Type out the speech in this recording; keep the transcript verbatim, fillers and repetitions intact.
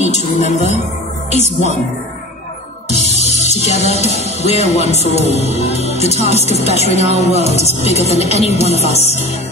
Need to remember is one. Together, we're one for all. The task of bettering our world is bigger than any one of us.